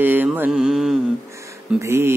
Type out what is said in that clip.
मन भी।